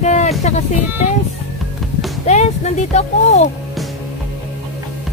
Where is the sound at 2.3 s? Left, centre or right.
Centre.